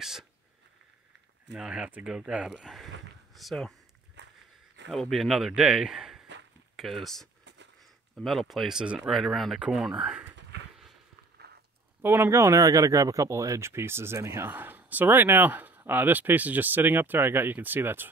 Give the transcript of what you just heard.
Now I have to go grab it. So that will be another day, because the metal place isn't right around the corner. But when I'm going there, I got to grab a couple of edge pieces anyhow. So right now, this piece is just sitting up there. You can see that's